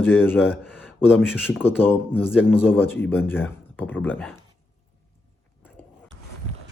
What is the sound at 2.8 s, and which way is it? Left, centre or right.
Speech, centre.